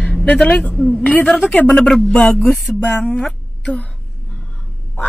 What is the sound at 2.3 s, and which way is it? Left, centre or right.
Speech, centre.